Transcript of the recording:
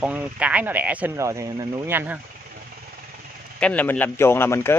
Con cái nó đẻ sinh rồi thì mình nuôi nhanh ha. Cái là mình làm chuồng là mình cứ.